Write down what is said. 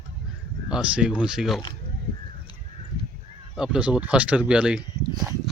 असे घोणसे गाव. आपल्यासोबत फास्टर बी आलंय.